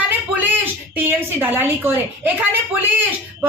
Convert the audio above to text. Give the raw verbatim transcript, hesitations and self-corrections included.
এখানে police TMC দালালি করে, এখানে পুলিশ।